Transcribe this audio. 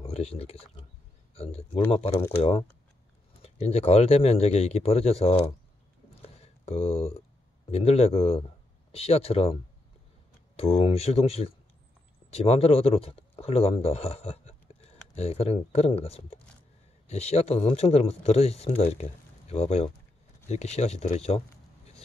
어르신들께서는. 이제 물만 빨아먹고요. 이제 가을 되면 저게 이게 벌어져서 그 민들레 그 씨앗처럼 둥실둥실 지 마음대로 어디로 흘러갑니다. 예, 그런 것 같습니다. 예, 씨앗도 엄청 들어 있습니다. 이렇게. 봐봐요. 이렇게 씨앗이 들어있죠.